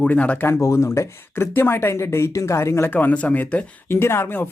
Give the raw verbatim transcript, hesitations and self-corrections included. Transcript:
കൂടി നടക്കാൻ പോകുന്നുണ്ട്. കൃത്യമായിട്ട് അതിന്റെ ഡേറ്റും കാര്യങ്ങളൊക്കെ വന്ന സമയത്ത് ഇന്ത്യൻ ആർമി.